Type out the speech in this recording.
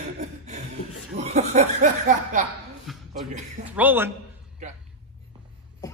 Okay. It's rolling. Okay.